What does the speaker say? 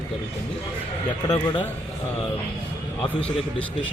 జరుగుతుంది. ఎక్కడ కూడా ఆఫీసర్ యొక్క డిస్క్రిషన్.